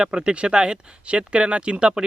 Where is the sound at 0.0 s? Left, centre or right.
Right.